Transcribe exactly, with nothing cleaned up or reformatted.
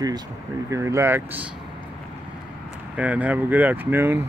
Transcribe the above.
Where you can relax and have a good afternoon.